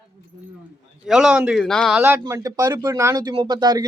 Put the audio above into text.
எவ்வளோ வந்துக்குது? நான் அலாட்மெண்ட்டு பருப்பு 436.